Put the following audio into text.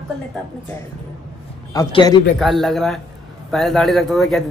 कर लेता अपने चेहरे की। अब कह रही बेकार लग रहा है, पहले दाढ़ी रखता था क्या।